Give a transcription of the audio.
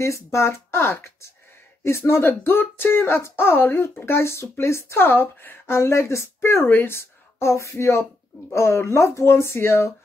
This bad act. It's not a good thing at all. You guys should please stop and let the spirits of your loved ones here.